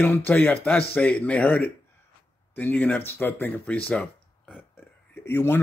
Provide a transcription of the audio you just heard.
Don't tell you after I say it and they heard it, then you're going to have to start thinking for yourself. You want